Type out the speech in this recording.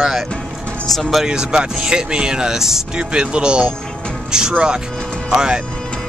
Alright, somebody is about to hit me in a stupid little truck. Alright.